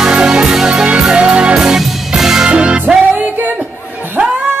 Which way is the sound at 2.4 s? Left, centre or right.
Centre.